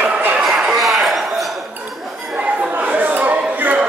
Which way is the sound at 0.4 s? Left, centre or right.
Centre.